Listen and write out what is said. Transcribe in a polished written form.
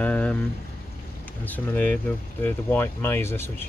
And some of the white Mazus, which